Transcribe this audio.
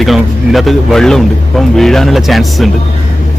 ഇതിനകത്ത് വെള്ളമുണ്ട്, അപ്പം വീഴാനുള്ള ചാൻസസ് ഉണ്ട്.